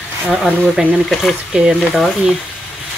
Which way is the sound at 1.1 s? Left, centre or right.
Centre.